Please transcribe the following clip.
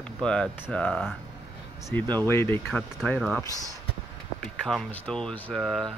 But see the way they cut Tirops becomes those